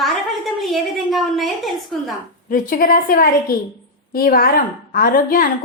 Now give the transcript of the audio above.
వార ఫలితములు ఏ విధంగా ఉన్నాయో తెలుసుకుందాం. వృశ్చిక రాశి వారికి ఈ వారం ఆరోగ్యం.